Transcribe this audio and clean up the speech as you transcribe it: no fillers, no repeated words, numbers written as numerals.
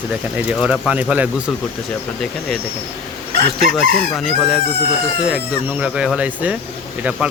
দেখেন এই যে ওরা পানি ফেলায় গোসল করতেছে, আপনারা দেখেন, এই দেখেন, বুঝতেই পারছেন, পানি ফেলায় গোসল করতেছে, একদম নোংরা করে ফেলাইছে। এটা।